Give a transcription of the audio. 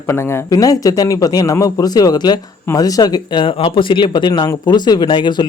பண்ணுங்க. விநாயகர் சதுர்த்தி அன்னைக்கு பார்த்தீங்கன்னா நம்ம புரசைவாக்கத்தில் மதிஷா ஆப்போசிட்லேயே பார்த்தீங்கன்னா நாங்கள் புரசை விநாயகர் சொல்லி.